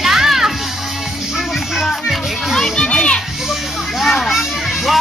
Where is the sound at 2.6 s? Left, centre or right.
Centre.